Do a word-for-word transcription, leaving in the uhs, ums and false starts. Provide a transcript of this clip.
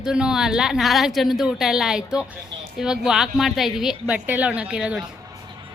ಅಲ್ಲ, ನಾಲ್ಕು ಜನದ್ದು ಊಟ ಎಲ್ಲ ಆಯಿತು. ಇವಾಗ ವಾಕ್ ಮಾಡ್ತಾ ಇದ್ದೀವಿ. ಬಟ್ಟೆ ಎಲ್ಲ ಒಣಗಾಕಿರೋ ನೋಡಿ.